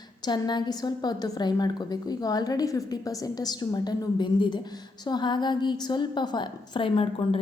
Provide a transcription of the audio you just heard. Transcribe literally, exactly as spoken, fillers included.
ಚೆನ್ನಾಗಿ ಸ್ವಲ್ಪ ಹೊತ್ತು ಫ್ರೈ ಮಾಡ್ಕೋಬೇಕು. ಈಗ ಆಲ್ರೆಡಿ ಫಿಫ್ಟಿ ಪರ್ಸೆಂಟಷ್ಟು ಮಟನ್ನು ಬೆಂದಿದೆ. ಸೊ ಹಾಗಾಗಿ ಈಗ ಸ್ವಲ್ಪ ಫ್ರೈ ಮಾಡಿಕೊಂಡ್ರೆ.